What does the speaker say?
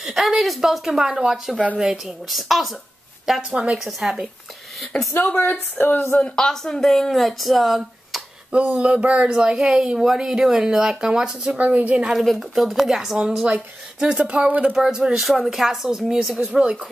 And they just both combined to watch Super Ugly 18, which is awesome. That's what makes us happy. And Snowbirds, it was an awesome thing that little bird's like, hey, what are you doing? And they're like, I'm watching Super Ugly 18, how to build the pig castle. And it was like, there's the part where the birds were destroying the castle's music was really cool.